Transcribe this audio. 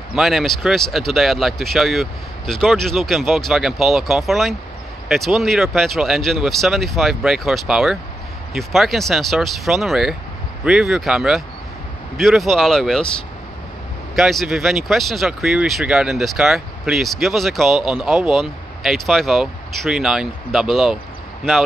My name is Chris and today I'd like to show you this gorgeous looking Volkswagen Polo Comfortline. It's 1 liter petrol engine with 75 brake horsepower. You've parking sensors front and rear, rear view camera, beautiful alloy wheels. Guys, if you have any questions or queries regarding this car, please give us a call on 01 850 3900. Now